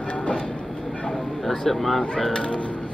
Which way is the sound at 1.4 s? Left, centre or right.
Centre.